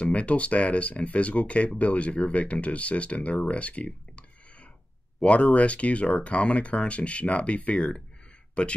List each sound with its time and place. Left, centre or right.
0.0 s speech: left
5.2 s speech: left